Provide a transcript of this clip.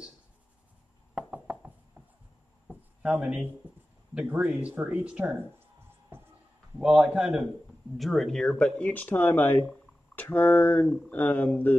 How many degrees for each turn? Well, I kind of drew it here, but each time I turn the